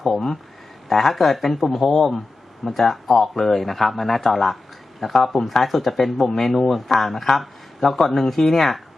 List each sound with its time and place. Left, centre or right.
0.0 s speech: centre